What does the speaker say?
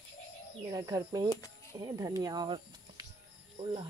मेरा घर में ही है धनिया और।